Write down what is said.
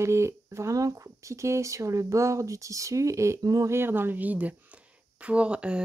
Allez vraiment piquer sur le bord du tissu et mourir dans le vide pour